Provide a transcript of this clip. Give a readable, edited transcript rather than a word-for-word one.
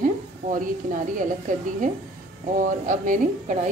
और ये किनारी अलग कर दी है। और अब मैंने कढ़ाई।